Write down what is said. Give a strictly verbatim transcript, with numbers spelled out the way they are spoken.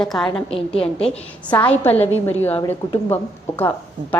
కారణం ఏంటి అంటే సాయి పల్లవి మరియు ఆవిడ కుటుంబం ఒక.